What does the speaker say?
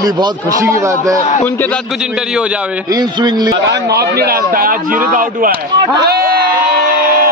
बहुत खुशी की बात है। उनके साथ कुछ इंटरव्यू हो जावे। In swing. Knock नहीं डालता, आज 0 आउट हुआ है।